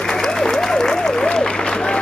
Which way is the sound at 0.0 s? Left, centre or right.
Centre.